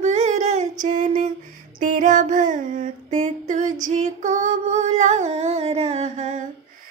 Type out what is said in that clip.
रचन, तेरा भक्त तुझको बुला रहा।